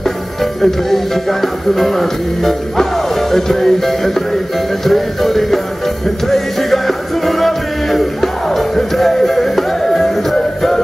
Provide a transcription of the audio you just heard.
Entrei de gaiato no navio. Entrei, entrei, entrei por engano. Entrei de gaiato no navio. Entrei, entrei, entrei.